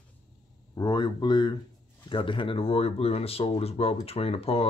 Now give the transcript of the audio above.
Royal blue. Got the hint of the royal blue in the sole as well between the paws.